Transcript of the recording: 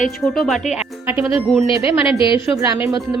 এই ছোটো বাটির এক বাটির মধ্যে গুড় নেবে, মানে 150 গ্রামের মতন।